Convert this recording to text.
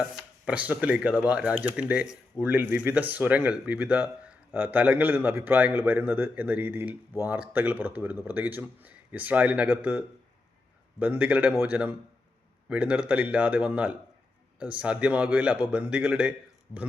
പ്രശ്നത്തിലേക്ക്, അഥവാ രാജ്യത്തിന്റെ ഉള്ളിൽ വിവിധ സ്വരങ്ങൾ, വിവിധ തലങ്ങളിൽ നിന്ന് അഭിപ്രായങ്ങൾ വരുന്നത് എന്ന രീതിയിൽ വാർത്തകൾ പുറത്തു വരുന്നു. പ്രത്യേകിച്ചും ഇസ്രായേലിനകത്ത് ബന്ദികളുടെ മോചനം വെടിനിർത്തലില്ലാതെ വന്നാൽ സാധ്യമാകുകയില്ല. അപ്പോൾ ബന്ദികളുടെ